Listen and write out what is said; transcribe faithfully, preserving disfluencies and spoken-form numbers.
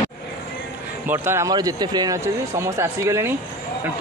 ବର୍ତ୍ତମାନ ଆମର ଯେତେ ଫ୍ରେଣ୍ଡ ଅଛନ୍ତି, ସମସ୍ତେ ଆସିଗଲେଣି।